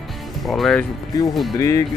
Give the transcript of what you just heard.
Colégio Pio Rodrigues.